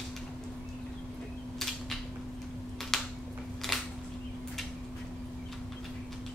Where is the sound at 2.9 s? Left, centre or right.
Centre.